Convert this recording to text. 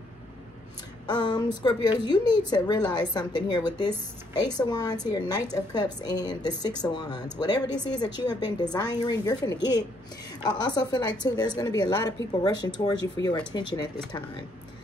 Scorpio, you need to realize something here with this Ace of Wands here, Knight of Cups, and the Six of Wands. Whatever this is that you have been desiring, you're going to get. I also feel like, too, there's going to be a lot of people rushing towards you for your attention at this time.